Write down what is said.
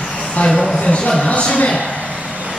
さあ、山本選手は7周目。